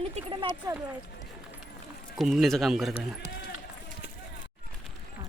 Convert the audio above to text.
आणि तिकडे मॅच चालू आहे. कुंपणीचं काम करत आहे.